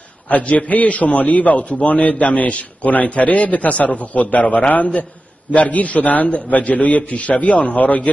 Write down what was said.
از جبهه شمالی و اتوبان دمشق قنیطره به تصرف خود درآورند، درگیر شدند و جلوی پیشروی آن‌ها را.